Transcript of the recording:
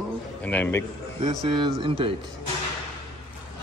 And then big. This is intake.